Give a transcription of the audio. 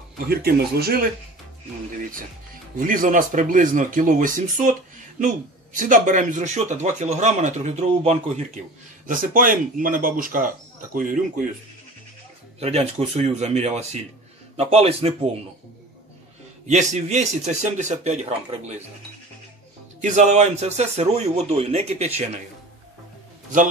Огірки ми зложили. Ну, дивіться. Влізло у нас приблизно кіло 800. Ну, завжди беремо із розчота 2 кг на 3-літрову банку огірків. Засипаємо, у мене бабушка такою рюмкою з Радянського Союзу міряла сіль. На палець не повну. Якщо в весі, це 75 грам приблизно. І заливаємо це все сирою водою, не кип'яченою.